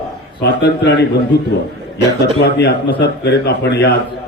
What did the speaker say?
स्वातंत्र्य आणि बंधुत्व या तत्वांनी आत्मसात करीत आपण या.